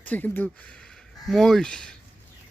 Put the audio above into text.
কিন্তু মহিষ।